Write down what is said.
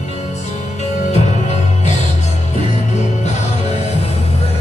And the people bowed and